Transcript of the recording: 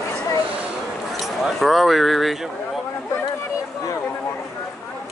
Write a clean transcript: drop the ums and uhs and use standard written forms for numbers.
Where are we, Riri?